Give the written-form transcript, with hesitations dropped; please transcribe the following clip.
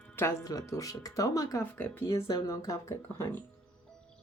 Czas dla duszy. Kto ma kawkę, pije ze mną kawkę, kochani.